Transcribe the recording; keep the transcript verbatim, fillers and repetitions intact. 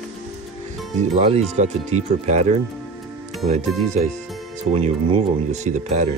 A lot of these got the deeper pattern. When I did these, I so when you remove them, you'll see the pattern.